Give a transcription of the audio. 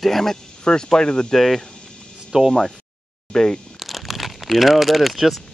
Damn it. First bite of the day, stole my bait. You know, that is just